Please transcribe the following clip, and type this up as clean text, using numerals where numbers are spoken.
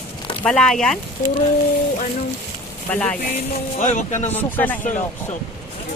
Balayan? Puro ano, Balayan. Oy, wag ka na Suka ng Ilocos.